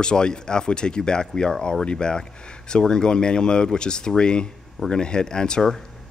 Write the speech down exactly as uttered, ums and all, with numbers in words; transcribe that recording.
First of all, F would take you back. We are already back. So we're gonna go in manual mode, which is three. We're gonna hit enter.